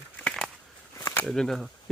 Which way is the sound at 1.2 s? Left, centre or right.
Centre.